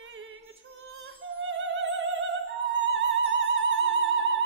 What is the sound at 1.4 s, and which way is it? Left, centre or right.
Opera, right.